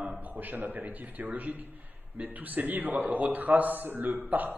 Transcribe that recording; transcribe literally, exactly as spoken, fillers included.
Un prochain apéritif théologique. Mais tous ces livres retracent le parcours.